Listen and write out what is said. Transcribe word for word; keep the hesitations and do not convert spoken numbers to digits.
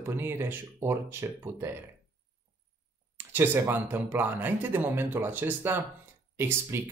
Stăpânire și orice putere. Ce se va întâmpla înainte de momentul acesta explică.